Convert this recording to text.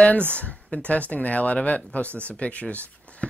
Lens, been testing the hell out of it. Posted some pictures.